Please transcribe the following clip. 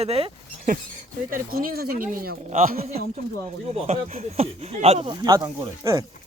네. 저희 딸이 군인 선생님이냐고. 군인 선생님 엄청 좋아하거든요. 이거 봐, 하얗게 됐지? 이게 간 거래. 네.